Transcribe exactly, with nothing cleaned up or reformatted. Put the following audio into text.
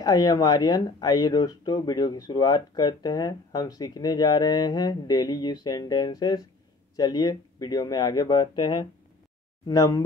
I am Aryan. आइए दोस्तों, video की शुरुआत करते हैं। हम सीखने जा रहे हैं daily use sentences. चलिए वीडियो में आगे बढ़ते हैं। नंबर।